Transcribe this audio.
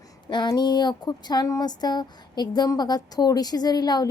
आणि खूप छान मस्त एकदम बघा, थोडीशी जरी लावली.